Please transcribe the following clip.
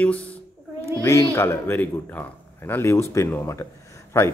Leaves. Green color. Very good. හා, එහෙනම් leaves පෙන්නුවා මට. Right.